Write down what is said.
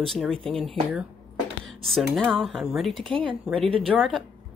And everything in here. So now I'm ready to can, ready to jar it up.